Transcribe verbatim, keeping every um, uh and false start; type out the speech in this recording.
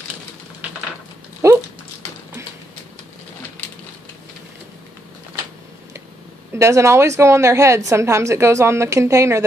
Ooh. It doesn't always go on their head. Sometimes it goes on the container.